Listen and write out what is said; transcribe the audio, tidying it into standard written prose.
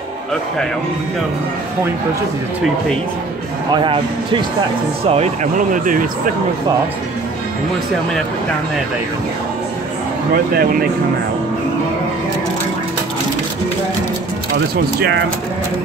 Okay, I'm going to go coin pushers. These are 2 P's. I have two stacks inside, and what I'm going to do is flick them real fast. And you want to see how many I put down there, David. Right there when they come out. Oh, this one's jammed.